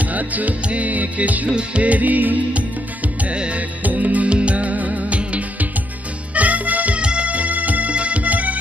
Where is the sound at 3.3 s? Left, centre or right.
Right.